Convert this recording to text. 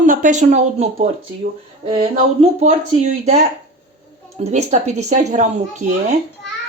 Напишу на одну порцію. На одну порцію йде 250 грам муки.